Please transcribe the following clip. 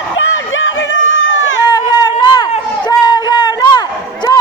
Juggernaut! Juggernaut! Juggernaut!